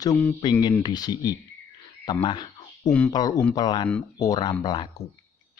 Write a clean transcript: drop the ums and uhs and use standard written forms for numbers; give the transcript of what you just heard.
Cung pengin risiki. Temah umpel-umpelan ora mlaku.